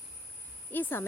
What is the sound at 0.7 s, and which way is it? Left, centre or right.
Speech, left.